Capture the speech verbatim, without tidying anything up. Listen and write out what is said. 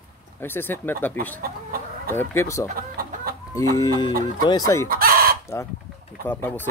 É uns seiscentos metros da pista. É porque, pessoal. E então é isso aí, tá? Vou falar pra vocês.